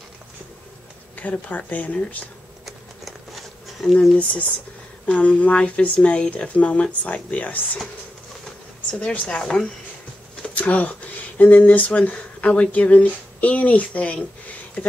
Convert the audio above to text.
Cut apart banners. And then this is Life is Made of Moments Like This. So there's that one. Oh, and then this one, I would give anything if